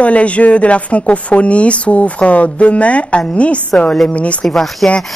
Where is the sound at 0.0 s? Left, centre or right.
Left.